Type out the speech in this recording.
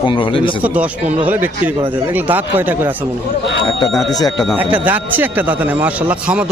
15 হলে 2 লক্ষ 10-15 হলে বিক্রি করা যাবে। এগুলো দাঁত কয়টা করে আছে মনে হয়? একটা দাঁত আছে, একটা দাঁত। একটা দাঁতছে, একটা দাঁত নেই। মার্শাল্লাহ, খামার।